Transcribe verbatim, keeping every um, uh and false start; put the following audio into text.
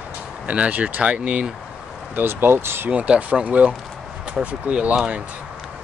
And as you're tightening those bolts, you want that front wheel perfectly aligned.